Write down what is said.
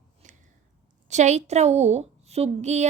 ಚೈತ್ರವು ಸುಗ್ಗಿಯ.